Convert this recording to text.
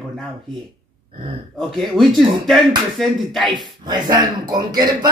Now here. Okay, which is 10% tithe. My son, mukonkele.